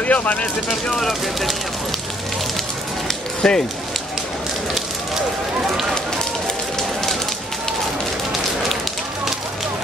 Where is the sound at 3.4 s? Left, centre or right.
Centre.